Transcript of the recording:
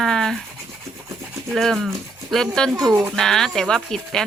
เริ่มต้นถูกนะ แต่ว่าผิดแล้ว